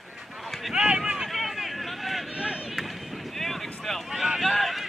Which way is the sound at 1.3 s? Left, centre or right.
Centre.